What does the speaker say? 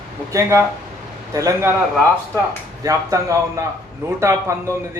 ముఖ్యంగా తెలంగాణ రాష్ట్ర వ్యాప్తంగా ఉన్న 119.